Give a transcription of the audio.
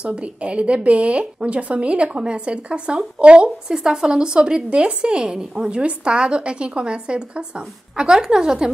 Sobre LDB, onde a família começa a educação, ou se está falando sobre DCN, onde o Estado é quem começa a educação. Agora que nós já temos